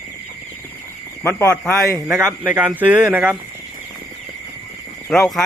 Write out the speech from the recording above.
มันปลอดภัยนะครับในการซื้อนะครับ เราขาย